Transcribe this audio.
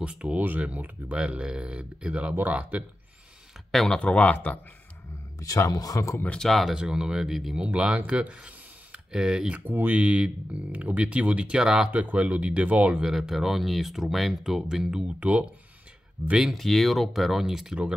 Costose, molto più belle ed elaborate. È una trovata, diciamo, commerciale, secondo me, di Montblanc, il cui obiettivo dichiarato è quello di devolvere per ogni strumento venduto 20 euro per ogni